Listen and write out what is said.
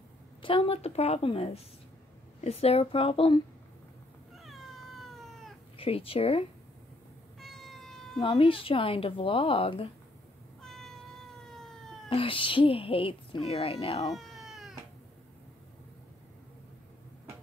Tell them what the problem is. Is there a problem? Creature? Mommy's trying to vlog. Oh, she hates me right now.